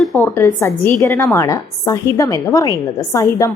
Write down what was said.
Portal സജ്ജീകരണമാണ് സഹിതം എന്ന് പറയുന്നത്. സഹിതം.